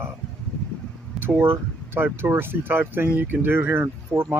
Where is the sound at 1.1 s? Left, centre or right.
Right.